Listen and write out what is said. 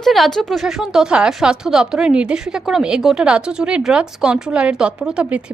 রাজ্য প্রশাসন তথা স্বাস্থ্য দপ্তরের নির্দেশিকাক্রমে গোটা রাজ্য জুড়ে ড্রাগস কন্ট্রোলারের তৎপরতা বৃদ্ধি।